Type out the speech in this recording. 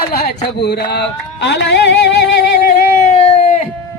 आला छबुराव आला ए.